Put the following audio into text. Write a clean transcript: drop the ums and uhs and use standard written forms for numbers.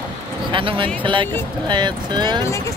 सानो मान्छेलाई कस्तो लागेको छ?